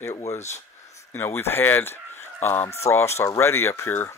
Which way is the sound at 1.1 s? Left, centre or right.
Left.